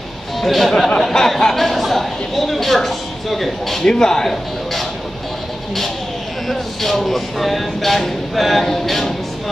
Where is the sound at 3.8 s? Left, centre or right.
Centre.